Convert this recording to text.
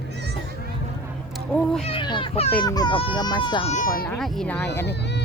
โอ้ย ข้อยก็เป็นอยู่ดอก อย่ามาสั่งข้อยนะ อีนายอันนี้